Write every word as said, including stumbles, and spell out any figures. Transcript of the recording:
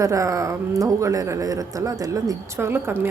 ಥರ ನೋವುಗಳೆಲ್ಲ ಇರುತ್ತಲ್ಲ, ಅದೆಲ್ಲ ನಿಜವಾಗ್ಲೂ ಕಮ್ಮಿ.